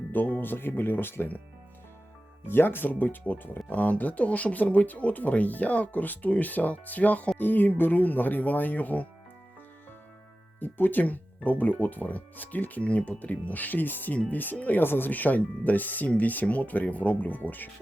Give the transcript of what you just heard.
До загибелі рослини. Як зробити отвори? А для того, щоб зробити отвори, я користуюся цвяхом і беру, нагріваю його. І потім роблю отвори. Скільки мені потрібно? 6, 7, 8. Ну, я зазвичай десь 7-8 отворів роблю в горщик.